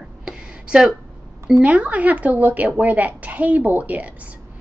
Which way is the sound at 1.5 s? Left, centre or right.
Centre.